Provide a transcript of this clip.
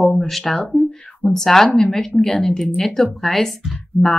Formel starten und sagen, wir möchten gerne den Nettopreis mal